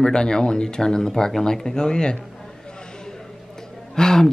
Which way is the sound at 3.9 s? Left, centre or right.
Centre.